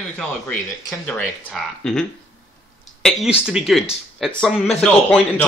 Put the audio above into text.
We can all agree that Kinder Egg Tart. Mm-hmm. It used to be good. At some mythical point in